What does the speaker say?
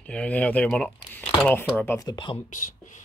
You know, they're on offer above the pumps.